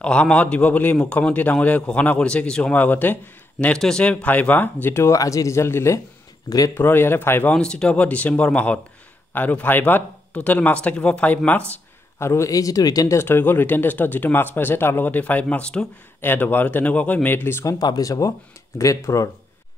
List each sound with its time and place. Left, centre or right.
0.0 s a man's voice: centre
3.6 s speech: centre; by 7.5 s left
7.5 s a man's voice: centre
12.2 s speech: left
13.2 s a man's voice: left; by 15.9 s centre
16.2 s speech: left
17.6 s speech: left